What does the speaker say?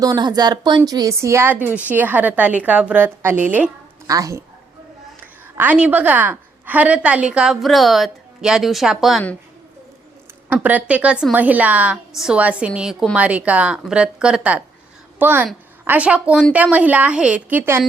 2025 या दिवशी हरतालिका व्रत आलेले आहे. आणि बघा, हरतालिका व्रत या दिवशी आपण प्रत्येकच महिला, सुवासिनी, कुमारिका व्रत करतात. पण अशा कोणत्या महिला आहेत की त्यांनी